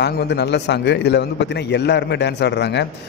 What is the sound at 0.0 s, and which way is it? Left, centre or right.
A man's voice, left.